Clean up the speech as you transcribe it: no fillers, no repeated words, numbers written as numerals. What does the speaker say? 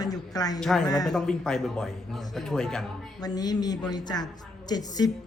มันอยู่ไกล ใช่เราไม่ต้องวิ่งไปบ่อยๆเนี่ยก็ช่วยกัน วันนี้มีบริจาค70